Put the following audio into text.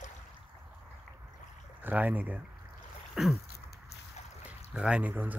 Reinige. Reinige unser